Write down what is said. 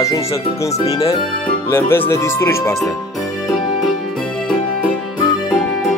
Ajungi să cânti bine, le înveți, le distrugi pe astea.